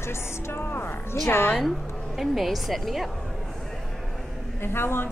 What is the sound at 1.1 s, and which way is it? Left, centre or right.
Speech, left.